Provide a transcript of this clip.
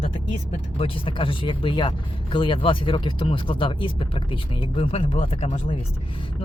Дати іспит, бо, чесно кажучи, якби я, коли я 20 років тому складав іспит практичний, якби у мене була така можливість, ну.